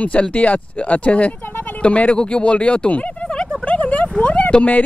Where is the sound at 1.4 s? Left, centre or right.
Left.